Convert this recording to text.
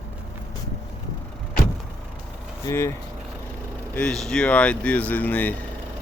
І HDI дизельний.